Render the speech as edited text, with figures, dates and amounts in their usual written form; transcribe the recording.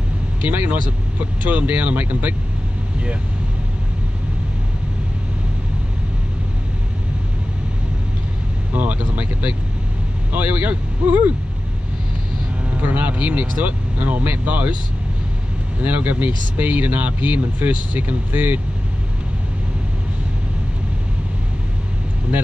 Can you make it nice and put two of them down and make them big? Yeah. Oh, it doesn't make it big. Oh, here we go. Woohoo! Put an RPM next to it, and I'll map those, and that'll give me speed and RPM and first, second, third. And